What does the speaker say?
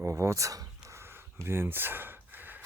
Owoc, więc.